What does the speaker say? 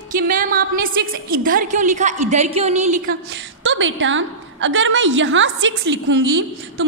कि मैम आपने 6 इधर क्यों लिखा, इधर क्यों नहीं लिखा। तो बेटा अगर मैं यहाँ 6 लिखूंगी तो